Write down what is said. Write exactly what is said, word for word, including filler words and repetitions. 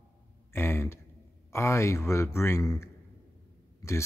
And I will bring the